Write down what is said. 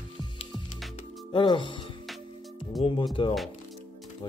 Alors, Wombotor.